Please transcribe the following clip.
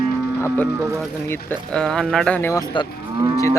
आपण बघू अजून इथं अण्णा ढाणे वाजतात यांची.